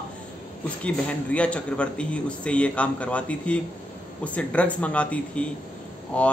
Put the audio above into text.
उसकी बहन रिया चक्रवर्ती ही उससे ये काम करवाती थी, उससे ड्रग्स मंगाती थी और।